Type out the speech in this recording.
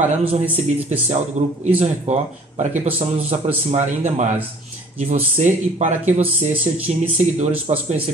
Preparamos um recebido especial do grupo Isorecord para que possamos nos aproximar ainda mais de você e para que você, seu time e seguidores possam conhecer.